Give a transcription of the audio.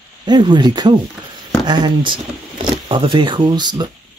They're really cool. And other vehicles, look.